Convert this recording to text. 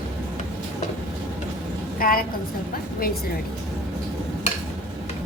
ಖಾರಕ್ಕೊಂದು ಸ್ವಲ್ಪ ಮೆಣಸಿನ ಹುಡಿ.